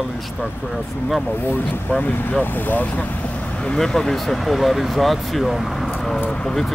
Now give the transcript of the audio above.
Koja su nama u ovoj županiji jako važna. Ne bavi se polarizacijom političkih.